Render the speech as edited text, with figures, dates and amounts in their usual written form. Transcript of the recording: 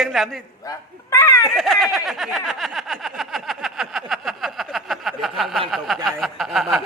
ยงแหลมนี่ เดี๋ยวข้างบ้านตกใจข้างบ้าน